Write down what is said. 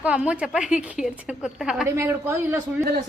ಅಮ್ಮ ಚಪಾತಿ ಖೀರ್ ಕೂತ. ಕಡಿಮೆ ಹಿಡ್ಕೊ, ಇಲ್ಲ ಸುಳ್ಳು.